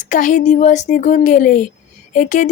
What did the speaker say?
काही दिवस निघून गेले. एके.